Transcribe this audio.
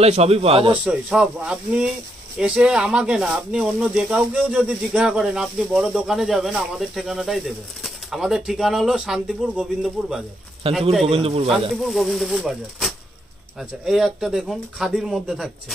সবই পাওয়া যায়। অবশ্যই সব। আপনি এসে আমাকে না, আপনি অন্য যে কাউকেও যদি জিজ্ঞাসা করেন, আপনি বড় দোকানে যাবেন, আমাদের ঠিকানাটাই দেবে। আমাদের ঠিকানা হলো শান্তিপুর গোবিন্দপুর বাজার। শান্তিপুর গোবিন্দপুর বাজার। শান্তিপুর গোবিন্দপুর বাজার। আচ্ছা, এই একটা দেখুন খাদির মধ্যে থাকছে।